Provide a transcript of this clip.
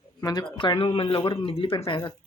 म्हणजे काय म्हणजे लवकर निघली पण पाहिजे.